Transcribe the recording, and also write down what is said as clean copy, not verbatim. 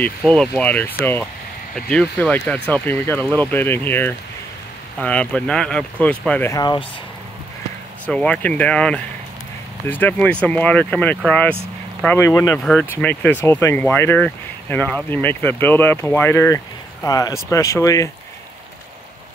Full of water. So I do feel like that's helping. We got a little bit in here, but not up close by the house. So walking down, there's definitely some water coming across. Probably wouldn't have hurt to make this whole thing wider and make the buildup wider, especially.